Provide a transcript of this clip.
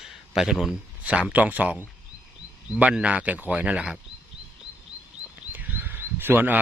ไปถนน3 ตอง 2บ้านนาแก่งคอยนั่นแหละครับ ส่วน